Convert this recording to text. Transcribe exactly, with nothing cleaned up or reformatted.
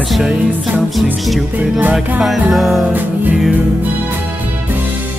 Saying something stupid like I love you.